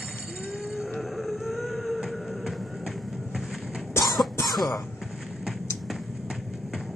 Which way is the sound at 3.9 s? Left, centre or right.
Left.